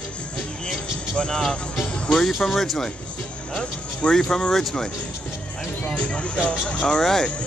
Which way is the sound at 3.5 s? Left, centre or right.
Left.